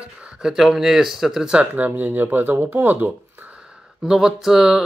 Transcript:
Хотя у меня есть отрицательное мнение по этому поводу. Но вот.